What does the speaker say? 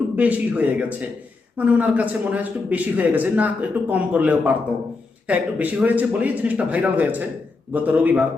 বেশি হয়ে গেছে, মানে ওনার কাছে মনে হয় একটু বেশি হয়ে গেছে, না একটু কম করলেও পারতো। হ্যাঁ, একটু বেশি হয়েছে বলেই জিনিসটা ভাইরাল হয়েছে গত রবিবার।